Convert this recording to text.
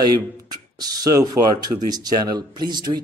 So far to this channel, please do it.